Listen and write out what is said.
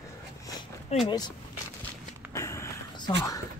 Anyways, so.